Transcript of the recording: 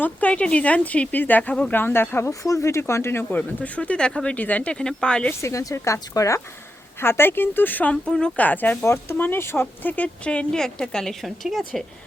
চমৎকার একটা design, three piece দেখাবো, গ্রাউন্ড দেখাবো, full video continue করবেন। তো শুরুতে দেখাবো এই ডিজাইনটা। এখানে পার্লের সিকোয়েন্সের কাজ করা, হাতায় কিন্তু সম্পূর্ণ কাজ, আর বর্তমানে সব থেকে ট্রেন্ডি একটা কালেকশন, ঠিক আছে?